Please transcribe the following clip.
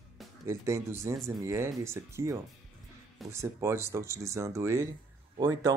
Ele tem 200 ml, esse aqui, ó. Você pode estar utilizando ele, ou então